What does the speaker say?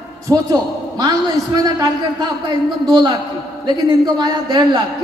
सोचो, मान लो इस महीना टारगेट था आपका इनकम 2 लाख की, लेकिन इनकम आया 1.5 लाख।